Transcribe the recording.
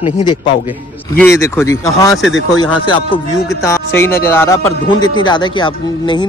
नहीं देख पाओगे। ये देखो जी, यहाँ से देखो, यहाँ से आपको व्यू कितना सही नजर आ रहा है, पर धुंध इतनी ज्यादा है कि आप नहीं।